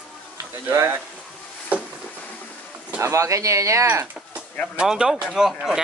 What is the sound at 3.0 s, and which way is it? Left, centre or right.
Speech, right.